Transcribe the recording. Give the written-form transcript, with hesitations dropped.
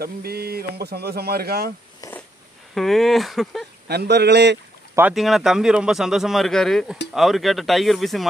தம்பி ரொம்ப சந்தோஷமா இருக்கான். நண்பர்களே பாத்தீங்கன்னா தம்பி ரொம்ப சந்தோஷமா இருக்காரு. அவரு கேட்ட டைகர் பீஸ்.